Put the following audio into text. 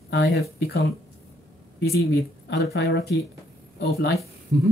I have become busy with other priority of life.